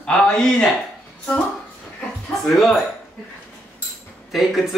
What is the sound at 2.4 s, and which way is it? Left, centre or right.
Speech, centre.